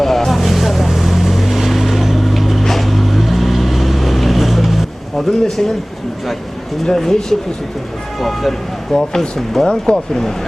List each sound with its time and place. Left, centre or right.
0.0 s vehicle: centre
6.8 s speech: centre